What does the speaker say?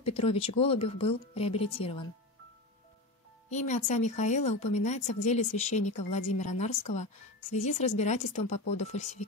Петрович Голубев был реабилитирован. Имя отца Михаила упоминается в деле священника Владимира Нарского в связи с разбирательством по поводу фальсификации.